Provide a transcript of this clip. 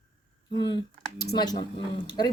Смачно. Риба.